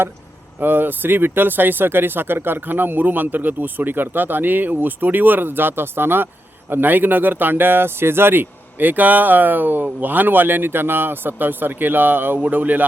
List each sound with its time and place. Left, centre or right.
0.6 s speech: right